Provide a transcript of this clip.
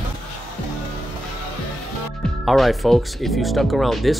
Alright folks, if you stuck around this